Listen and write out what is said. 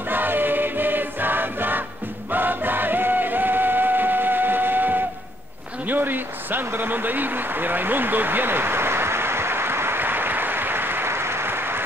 Mondaini, Sandra Mondaini. Signori, Sandra Mondaini e Raimondo Vianello.